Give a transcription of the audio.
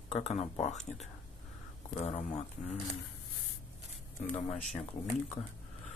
Как она пахнет. Какой аромат. Домашняя клубника.